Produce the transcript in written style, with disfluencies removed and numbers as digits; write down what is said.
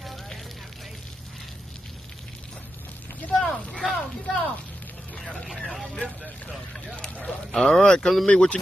Get down, get down, get down. All right, come to me. What you